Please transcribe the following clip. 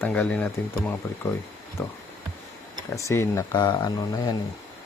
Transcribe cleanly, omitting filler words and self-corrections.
Tanggalin natin ito mga parikoy. Ito. Kasi naka ano na yan eh.